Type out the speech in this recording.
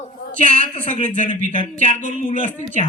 चहा तर सगळेच जण पितात, चार दोन मुलं असतील चहा.